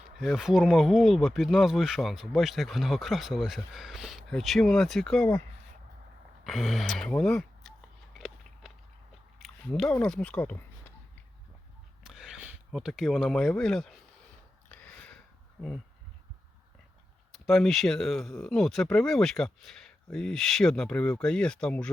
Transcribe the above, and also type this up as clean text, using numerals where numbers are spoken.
Форма голуба під назвою Шансу. Бачите, як вона окрасилася. Чим вона цікава? Вона. Да, вона з мускатом. Отакий вона має вигляд. Там іще, ну, це прививочка. І ще одна прививка є, там уже.